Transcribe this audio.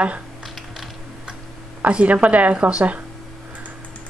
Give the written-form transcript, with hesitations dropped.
Ah sì, non fate cose.